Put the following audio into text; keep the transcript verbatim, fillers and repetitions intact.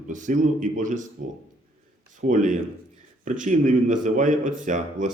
Тобто силу і божество. Схолія. Причиною він називає Отця.